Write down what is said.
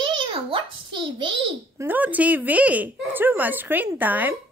Didn't even watch TV. No TV. Too much screen time.